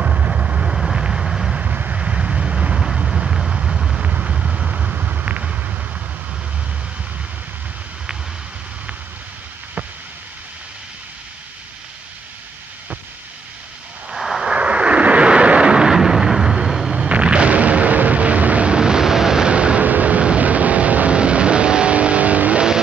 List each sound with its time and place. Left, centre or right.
0.0 s vehicle: right
0.7 s vehicle: centre
1.6 s vehicle: right
2.0 s vehicle: right
3.1 s vehicle: centre
4.0 s vehicle: right
4.3 s vehicle: right
14.1 s vehicle: centre
14.5 s vehicle: right
16.9 s artillery fire: right
18.8 s vehicle: centre
19.5 s vehicle: right
19.8 s vehicle: right
21.2 s vehicle: right